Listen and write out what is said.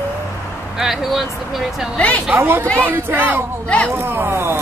All right, who wants the ponytail? Me. I want the ponytail. No.